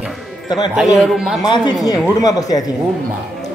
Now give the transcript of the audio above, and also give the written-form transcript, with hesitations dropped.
तपाईँ भाइहरू माथि थिए, हुडमा बसेका थिए। हुडमा।